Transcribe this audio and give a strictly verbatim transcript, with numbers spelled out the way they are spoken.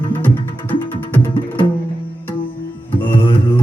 ಬಾರೋ.